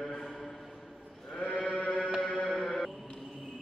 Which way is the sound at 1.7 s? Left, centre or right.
Left.